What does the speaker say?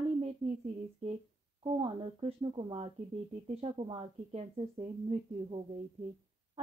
हाल ही में T series के को ऑनर कृष्ण कुमार की बेटी तिशा कुमार की कैंसर से मृत्यु हो गई थी।